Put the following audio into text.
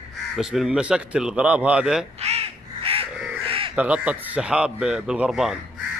بس من مسكت الغراب هذا تغطت السحاب بالغربان.